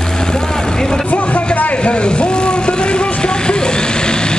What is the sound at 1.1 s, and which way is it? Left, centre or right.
Vehicle, left.